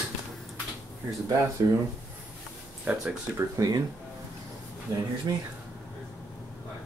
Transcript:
Here's the bathroom. That's like super clean. And then here's me.